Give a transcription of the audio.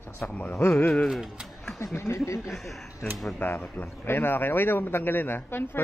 Saksak mo lang. Yan, takot lang. Ayun na, okay. Wait, huwag matanggalin ah. Confirm.